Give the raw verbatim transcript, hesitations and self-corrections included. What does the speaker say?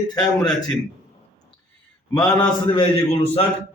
Temretin. Manasını verecek olursak.